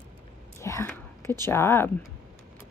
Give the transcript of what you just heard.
Yeah, good job.